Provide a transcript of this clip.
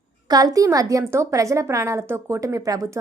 కల్తీ మద్యంతో ప్రజల ప్రాణాలతో కూటమి ప్రభుత్వం.